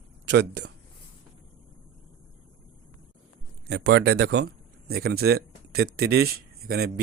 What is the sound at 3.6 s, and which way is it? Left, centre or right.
Speech, right.